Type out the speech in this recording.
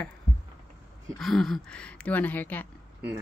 Do you want a haircut? No.